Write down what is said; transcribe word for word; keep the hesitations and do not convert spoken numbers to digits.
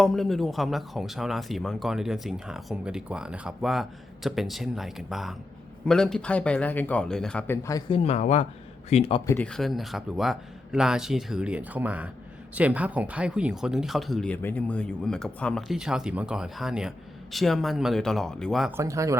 เริ่มในดวงความรักของชาวราศีมังกรในเดือนสิงหาคมกันดีกว่านะครับว่าจะเป็นเช่นไรกันบ้าง มาเริ่มที่ไพ่ใบแรกกันก่อนเลยนะครับ เป็นไพ่ขึ้นมาว่า Queen of Pentacles นะครับหรือว่าราชินีถือเหรียญเข้ามาเห็นภาพของไพ่ผู้หญิงคนหนึ่งที่เขาถือเหรียญไว้ในมืออยู่มันเหมือนกับความรักที่ชาวราศีมังกรท่านเนี่ยเชื่อมั่นมาโดยตลอดหรือว่าค่อนข้างจะ